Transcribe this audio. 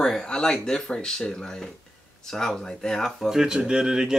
I like different shit, like, so I was like, damn, I fuck with that. Future did it again.